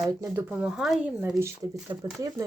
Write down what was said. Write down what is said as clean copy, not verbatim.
Не допомагай їм, навіщо тобі це потрібно?